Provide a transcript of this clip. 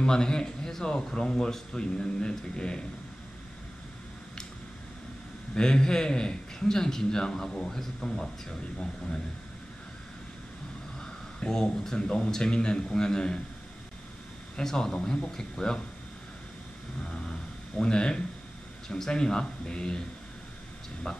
오랜만에 해서 그런 걸 수도 있는데 되게 매회 굉장히 긴장하고 했었던 것 같아요, 이번 공연은. 뭐 아무튼 너무 재밌는 공연을 해서 너무 행복했고요. 오늘 지금 세미막, 내일 이제 막.